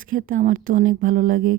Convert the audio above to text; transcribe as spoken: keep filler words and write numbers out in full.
খেতে আমার তো অনেক ভালো লাগে।